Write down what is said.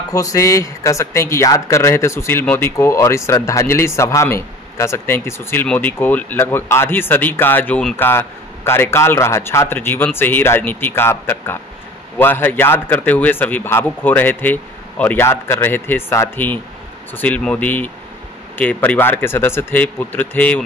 आंखों से कह सकते हैं कि याद कर रहे थे सुशील मोदी को। और इस श्रद्धांजलि सभा में कह सकते हैं कि सुशील मोदी को लगभग आधी सदी का जो उनका कार्यकाल रहा, छात्र जीवन से ही राजनीति का अब तक का, वह याद करते हुए सभी भावुक हो रहे थे और याद कर रहे थे। साथ ही सुशील मोदी के परिवार के सदस्य थे, पुत्र थे।